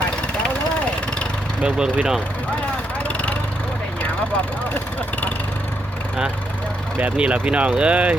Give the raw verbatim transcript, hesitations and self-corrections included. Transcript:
เบิ่งเบิ่งพี่น้อง อ่ะ แบบนี้แหละพี่น้องเอ้ย